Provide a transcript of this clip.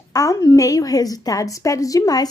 Amei o resultado, espero demais.